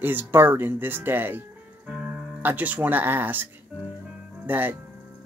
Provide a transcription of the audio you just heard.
Is burdened this day, I just want to ask that